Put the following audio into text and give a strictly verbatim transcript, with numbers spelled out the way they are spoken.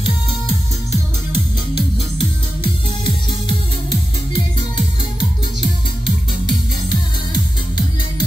Gió đông lạnh lùng hơi sương mình qua đây trong mưa, lệ rơi khóe mắt tuôn trào, một cuộc tình đã xa còn lại.